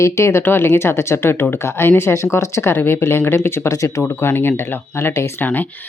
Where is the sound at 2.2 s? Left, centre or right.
Left.